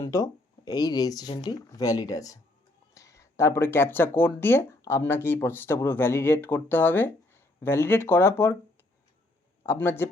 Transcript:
এই রেজিস্ট্রেশনটি ভ্যালিড আছে। তারপরে ক্যাপচা কোড দিয়ে আপনাকে এই প্রসেসটা পুরো ভ্যালিডেট করতে হবে। ভ্যালিডেট করার পর আপনার যে